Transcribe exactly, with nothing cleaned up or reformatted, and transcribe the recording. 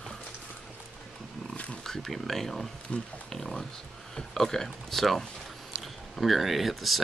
Creepy mail. Hmm. Anyways. Okay, so I'm getting ready to hit the